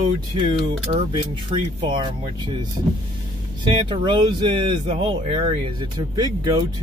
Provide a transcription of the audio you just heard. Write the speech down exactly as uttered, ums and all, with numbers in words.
To Urban Tree Farm, which is Santa Rosa's, the whole area is. It's a big go-to.